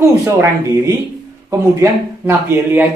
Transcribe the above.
Seorang diri. Kemudian Nabi Elia.